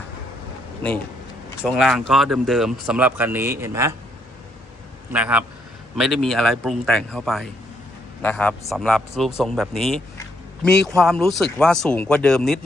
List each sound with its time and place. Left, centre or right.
0.8 s speech: centre
5.1 s speech: centre